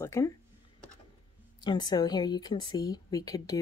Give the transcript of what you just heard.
Looking. And so here you can see we could do